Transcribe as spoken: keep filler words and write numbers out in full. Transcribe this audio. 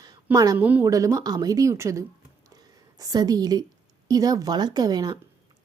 மனமும் உடலும் அமைதியுற்றது. சதியிலு, இதை வளர்க்க வேணாம்.